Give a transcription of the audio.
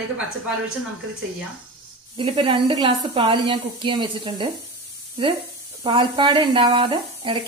പച്ചപ്പാലൊഴിച്ച് നമുക്കിത് ചെയ്യാം. ഇതിലിപ്പോൾ 2 ഗ്ലാസ് പാല് ഞാൻ കുക്ക് ചെയ്യാൻ വെച്ചിട്ടുണ്ട്. ഇത് പാൽപ്പാട ഉണ്ടാവാതെ ഇടയ്ക്ക്.